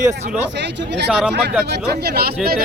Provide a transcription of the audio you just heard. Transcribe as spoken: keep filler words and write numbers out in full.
এসেছিল, এসে আরামবাগ যাচ্ছিল, যেতে।